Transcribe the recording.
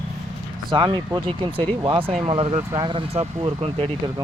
சாமி பூஜைக்கும் சரி, வாசனை மலர்கள் ஃப்ராக்ரன்ஸாக பூ இருக்குன்னு தேடிட்டு இருக்கோம்.